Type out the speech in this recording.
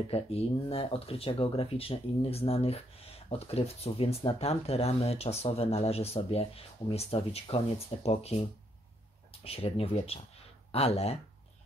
I inne odkrycia geograficzne innych znanych odkrywców, więc na tamte ramy czasowe należy sobie umiejscowić koniec epoki średniowiecza. Ale